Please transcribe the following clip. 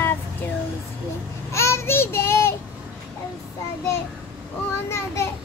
Have to sleep every day, every Sunday, on a day.